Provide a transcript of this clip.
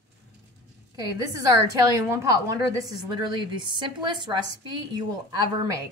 Okay, this is our Italian one-pot wonder. This is literally the simplest recipe you will ever make.